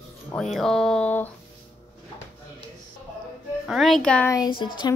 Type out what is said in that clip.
Oil. Alright guys, it's time.